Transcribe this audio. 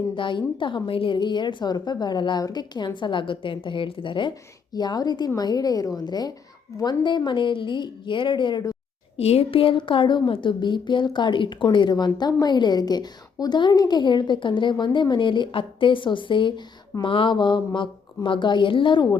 ಇಂತಹ ಮಹಿಳೆಯರಿಗೆ 2000 ರೂಪಾಯಿ ಬರಲ್ಲ, ಅವ್ರಿಗೆ ಕ್ಯಾನ್ಸಲ್ ಆಗುತ್ತೆ ಅಂತ ಹೇಳ್ತಿದ್ದಾರೆ. ಯಾವ ರೀತಿ ಮಹಿಳೆಯರು ಅಂದರೆ, ಒಂದೇ ಮನೆಯಲ್ಲಿ ಎರಡೆರಡು APL card ಮತ್ತು BPL card ಇಟ್ಕೊಂಡಿರುವಂಥ ಮಹಿಳೆಯರಿಗೆ. ಉದಾಹರಣೆಗೆ ಹೇಳಬೇಕಂದ್ರೆ, ಒಂದೇ ಮನೆಯಲ್ಲಿ ಅತ್ತೆ, ಸೊಸೆ, ಮಾವ, ಮಗ ಎಲ್ಲರೂ.